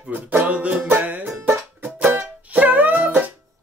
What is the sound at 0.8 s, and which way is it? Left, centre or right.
Music, right.